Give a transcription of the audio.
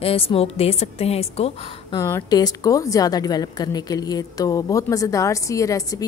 Smoke दे सकते हैं इसको टेस्ट को ज़्यादा डेवलप करने के लिए। तो बहुत मज़ेदार सी ये रेसिपी।